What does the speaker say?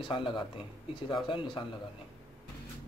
निशान लगाते हैं, इस हिसाब से हम निशान लगाने हैं।